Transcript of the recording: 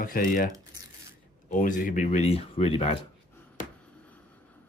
Okay, yeah. Or is it going to be really, really bad?